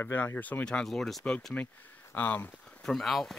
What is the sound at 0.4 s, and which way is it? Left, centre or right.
Speech, left.